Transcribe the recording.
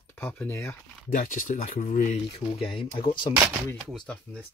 Papunia. That just looked like a really cool game. I got some really cool stuff from this.